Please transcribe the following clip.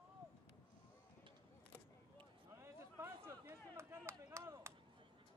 No le des espacio, tienes que marcarlo pegado.